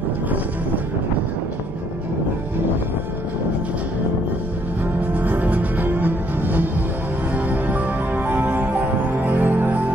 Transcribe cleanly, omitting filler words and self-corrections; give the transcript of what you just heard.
(no speech)